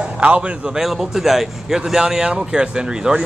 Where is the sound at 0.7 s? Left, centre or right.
Centre.